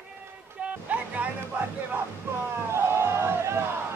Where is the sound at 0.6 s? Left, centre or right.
Right.